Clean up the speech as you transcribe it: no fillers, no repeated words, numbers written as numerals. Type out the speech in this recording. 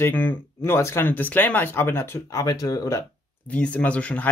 Deswegen nur als kleiner Disclaimer, ich arbeite oder wie es immer so schön heißt,